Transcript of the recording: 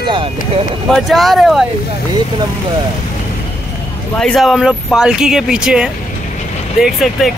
मचा रहे भाई, एक नंबर। भाई साहब हम लोग पालकी के पीछे हैं, देख सकते हैं।